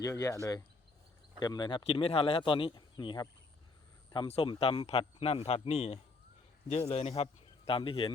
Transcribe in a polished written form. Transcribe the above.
เยอะแยะเลย เต็มเลยนะครับ กินไม่ทันเลยครับตอนนี้นี่ครับ ทำส้มตำผัดนั่นผัดนี่ เยอะเลยนะครับ ตามที่เห็น